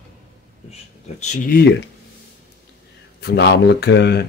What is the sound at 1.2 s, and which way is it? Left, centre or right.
Speech, left.